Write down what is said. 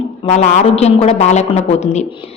వాళ్ళ ఆరోగ్యం కూడా బాగాలేకుండా పోతుంది.